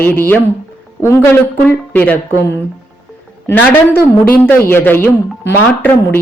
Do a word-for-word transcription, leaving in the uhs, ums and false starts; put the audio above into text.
தைரியம் உங்களுக்குள் பிறக்கும். நடந்து முடிந்த எதையும் மாற்ற முடியாது.